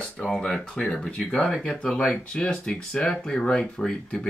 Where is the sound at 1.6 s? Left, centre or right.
Left.